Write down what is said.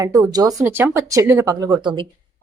అంటూ జ్యోత్స్న చెంప చెల్లుని పగలగొడుతుంది.